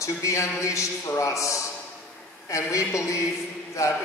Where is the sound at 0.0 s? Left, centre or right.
Left.